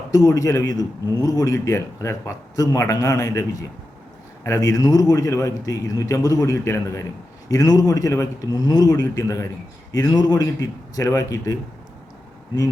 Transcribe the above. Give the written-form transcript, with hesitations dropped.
10 കോടി ചിലവ് ചെയ്ത് 100 കോടി കിട്ടിയാൽ അതായത് 10 മടങ്ങാണ് അതിന്റെ വിജയം. അല്ലാതെ 200 കോടി ചിലവാക്കിയിട്ട് 250 കോടി കിട്ടിയാൽ എന്താ കാര്യം? 200 കോടി ചിലവാക്കിയിട്ട് 300 കോടി കിട്ടിയ എന്താ കാര്യം? 200 കോടി കിട്ടി ചിലവാക്കിയിട്ട് ഇനി.